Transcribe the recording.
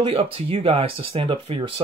Really up to you guys to stand up for yourself.